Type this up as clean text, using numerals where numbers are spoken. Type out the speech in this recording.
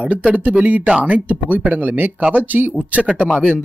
அடுத்தடுத்து வெளியிட்ட அனைத்து புகைப்படங்களுமே கவர்ச்சி உச்சகட்டமாவே.